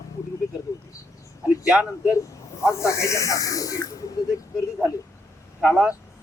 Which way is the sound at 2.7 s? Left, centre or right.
Left.